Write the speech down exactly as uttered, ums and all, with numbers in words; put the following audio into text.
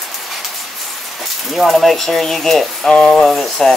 You wanna make sure you get all of it saturated.